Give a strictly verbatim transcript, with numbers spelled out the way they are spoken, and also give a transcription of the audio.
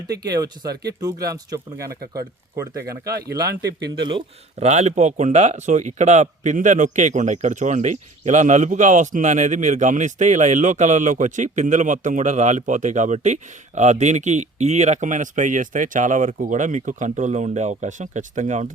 కే వచ్చేసరికి two grams చొప్పున కనుక కొడితే కనుక ఇలాంటి పిందెలు రాలిపోకుండా, సో ఇక్కడ పిందె నొక్కేయకుండా ఇక్కడ చూడండి ఇలా నలుపుగా వస్తుంది అనేది మీరు గమనిస్తే ఇలా ఎల్లో కలర్లోకి వచ్చి పిందెలు మొత్తం కూడా రాలిపోతాయి. కాబట్టి దీనికి ఈ రకమైన స్ప్రే చేస్తే చాలా వరకు కూడా మీకు కంట్రోల్లో ఉండే అవకాశం ఖచ్చితంగా ఉంటుంది.